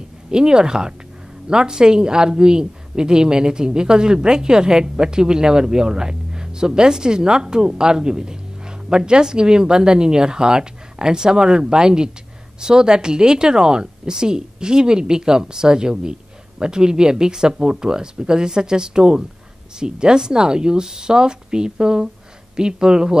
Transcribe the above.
In your heart, not saying, arguing with him anything, because he will break your head, but he will never be all right. So best is not to argue with him, but just give him bandhan in your heart and somehow bind it, so that later on, you see, he will become Sahaja Yogi, but will be a big support to us, because he's such a stone. See, just now you soft people, people who